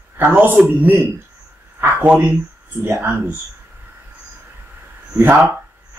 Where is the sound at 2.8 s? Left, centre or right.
Right.